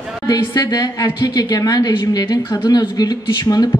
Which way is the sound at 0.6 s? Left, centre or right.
Left.